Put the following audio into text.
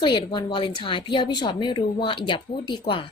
กลียดวันวาเลนไทน์พี่อ้อยพี่ฉอดไม่รู้ว่าอย่าพูดดีกว่า